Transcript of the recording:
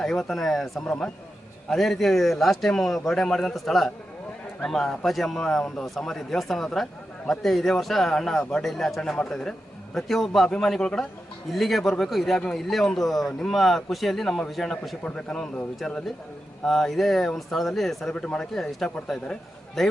50ನೇ ಸಂಭ್ರಮ. ಅದೇ ರೀತಿ last time birthday ಮಾಡಿದಂಥ ಸ್ಥಳ ನಮ್ಮ ಅಪ್ಪಾಜಿ ಅಮ್ಮ ಒಂದು ಸಮಾಧಿ ದೇವಸ್ಥಾನದ ಹತ್ರ. ಮತ್ತೆ ಇದೇ ವರ್ಷ ಅಣ್ಣ ಬರ್ಡೇ ಇಲ್ಲೇ ಆಚರಣೆ ಮಾಡ್ತಾ ಇದ್ದಾರೆ. ಪ್ರತಿಯೊಬ್ಬ ಅಭಿಮಾನಿಗಳು ಕೂಡ ಇಲ್ಲಿಗೆ ಬರಬೇಕು. ಇಲ್ಲೇ ಒಂದು ನಿಮ್ಮ ಖುಷಿಯಲ್ಲಿ ನಮ್ಮ ವಿಜಯಣ್ಣ ಖುಷಿ ಪಡ್ಬೇಕನ್ನೋ ಒಂದು ವಿಚಾರದಲ್ಲಿ ಇದೇ ಒಂದು ಸ್ಥಳದಲ್ಲಿ ಸೆಲೆಬ್ರೇಟ್ ಮಾಡೋಕ್ಕೆ ಇಷ್ಟಪಡ್ತಾ ಇದ್ದಾರೆ. ದಯವಿಟ್ಟು.